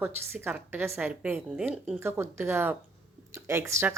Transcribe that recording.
వచ్చేసి కరెక్ట్గా సరిపోయింది. ఇంకా కొద్దిగా ఎక్స్ట్రా.